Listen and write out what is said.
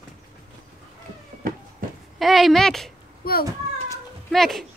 Hey Mac. Wow. Mac.